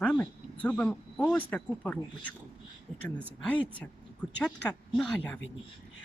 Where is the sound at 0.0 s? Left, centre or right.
Centre.